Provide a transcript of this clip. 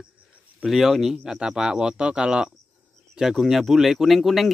Beliau ini kata Pak Woto kalau jagungnya bule kuning-kuning.